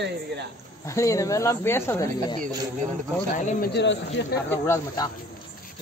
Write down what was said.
இந்த மாதிரிலாம் பேசாத. அப்புறம் விடாது மச்சான்.